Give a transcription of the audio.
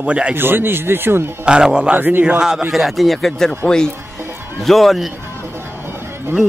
وەلعی چۆن. ژنیش دچوون. ئەرە وەڵا ژنیش ها بەخێرهاتنی کرد تر خۆی زۆر. من.